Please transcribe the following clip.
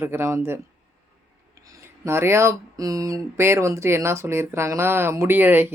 இருக்கிறேன் வந்து. நிறையா பேர் வந்துட்டு என்ன சொல்லியிருக்கிறாங்கன்னா, முடியழகி.